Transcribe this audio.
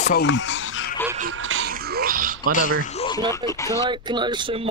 Whatever. Can I send